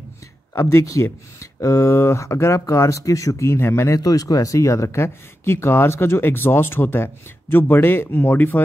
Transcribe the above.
अब देखिए, अगर आप कार्स के शौकीन हैं, मैंने तो इसको ऐसे ही याद रखा है कि कार्स का जो एग्जॉस्ट होता है, जो बड़े